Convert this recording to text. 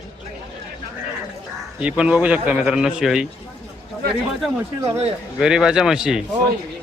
ही पण बघू शकता मित्रांनो शेळी. गरीबाच्या म्हशी दादा या. गरीबाच्या म्हशी. हो.